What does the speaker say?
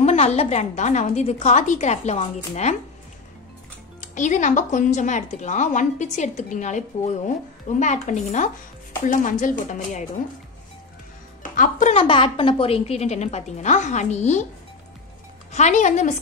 ரொம்ப நல்ல பிராண்ட் தான். நான் வந்து இது காதி கிராஃப்டில் வாங்கியிருந்தேன். இது நம்ம கொஞ்சமாக எடுத்துக்கலாம். 1 பிச் எடுத்துக்கிட்டிங்கனாலே போதும். ரொம்ப ஆட் பண்ணிங்கன்னா ஃபுல்லாக மஞ்சள் போட்ட மாதிரி ஆகிடும். அப்புறம் நம்ம ஆட் பண்ண போகிற இன்க்ரீடியன்ட் என்னன்னு பார்த்தீங்கன்னா ஹனி. ஹனி வந்து மிஸ்